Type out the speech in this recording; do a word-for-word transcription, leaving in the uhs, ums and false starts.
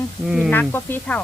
อืม มีนักก็ฟีเท่า.